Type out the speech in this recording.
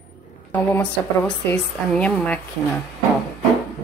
Então, vou mostrar pra vocês a minha máquina, ó.